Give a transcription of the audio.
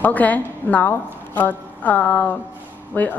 Okay, now we.